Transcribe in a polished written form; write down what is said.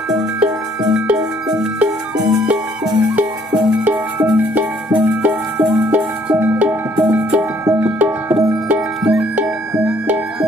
(no speech)